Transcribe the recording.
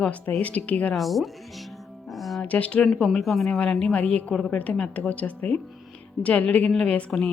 వస్తాయి, స్టిక్కీగా రావు. జస్ట్ 2 పొంగులు పొంగనివ్వాలండి. మరీ ఎక్కువ ఉడకపెడితే మెత్తగా వచ్చేస్తాయి. జల్లెడ గిన్నెలో వేసుకొని.